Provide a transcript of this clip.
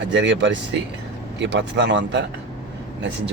అది జరిగే పరిస్థితి. ఈ పచ్చదనం అంతా నశించి.